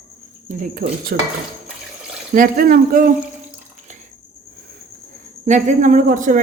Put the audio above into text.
ഇതിലേക്ക് ഒഴിച്ചു കൊടുക്കാം. നേരത്തെ നമ്മൾ കുറച്ച്.